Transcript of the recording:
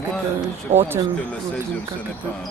Это autumn, как это?